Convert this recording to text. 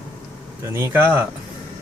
ตัวนี้ก็